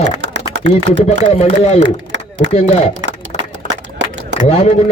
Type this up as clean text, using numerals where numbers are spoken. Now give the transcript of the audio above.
ఈ చుట్టుపక్కల మండలాలు, ముఖ్యంగా రామగుండం.